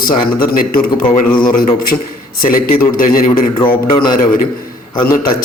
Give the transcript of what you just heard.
Another network provider എന്ന് പറഞ്ഞൊരു option select ചെയ്ത് കൊടുത്തു കഴിഞ്ഞാൽ ഇവിടെ ഒരു ഡ്രോപ്പ് ഡൗൺ ആരോ വരും. അതൊന്ന് ടച്ച്.